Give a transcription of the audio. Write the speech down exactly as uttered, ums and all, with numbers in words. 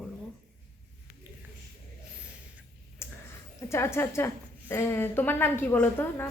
বলবো। আচ্ছা আচ্ছা আচ্ছা, তোমার নাম কি বলো তো? নাম?